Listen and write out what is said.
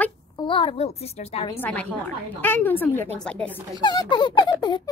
A lot of little sisters that are inside my car and doing some weird things like this.